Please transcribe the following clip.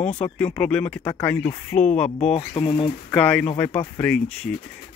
Só que tem um problema que tá caindo flor, aborta, mamão cai, não vai para frente.